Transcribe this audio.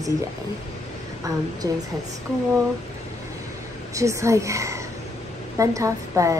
Day. James had school, which is like been tough, but.